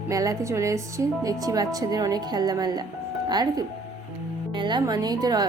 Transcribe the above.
মেলাতে চলে এসেছি, দেখছি বাচ্চাদের অনেক খেলনা মেলা। আর মেলা মানেই তো।